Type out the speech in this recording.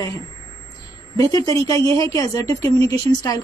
हैं। बेहतर तरीका यह है कि assertive communication style.